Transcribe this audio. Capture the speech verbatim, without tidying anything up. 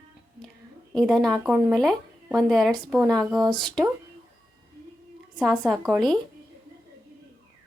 ಇದನ್ನು ಹಾಕೊಂಡ್ಮೇಲೆ ಒಂದೆರಡು ಸ್ಪೂನ್ ಆಗೋಷ್ಟು ಸಾಸ್ ಹಾಕ್ಕೊಳ್ಳಿ.